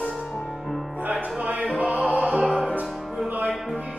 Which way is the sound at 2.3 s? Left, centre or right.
Centre.